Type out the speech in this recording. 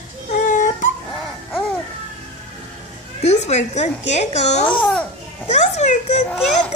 Those were good giggles. Those were good giggles.